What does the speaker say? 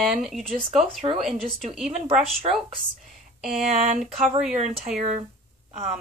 And you just go through and just do even brush strokes and cover your entire